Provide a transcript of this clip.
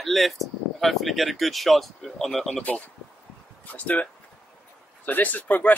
Lift and hopefully get a good shot on the ball. Let's do it. So this is progression.